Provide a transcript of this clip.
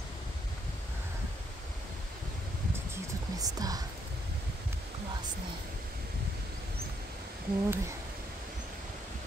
Какие тут места классные. Горы.